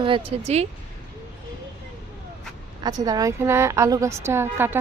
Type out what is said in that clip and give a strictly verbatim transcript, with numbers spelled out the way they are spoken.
হয়েছে। জি আচ্ছা দাঁড়াও, এখানে আলু গাছটা কাটা।